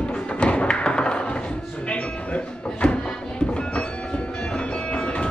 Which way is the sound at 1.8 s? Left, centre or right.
Left.